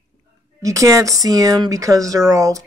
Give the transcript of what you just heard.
You can't see them because they're all